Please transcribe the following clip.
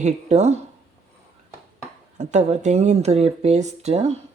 ಹಿಟ್ಟು ಅಥವಾ ತೆಂಗಿನ ತುರಿಯ ಪೇಸ್ಟ್.